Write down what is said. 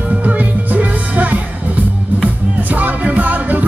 Preacher's man, talking about the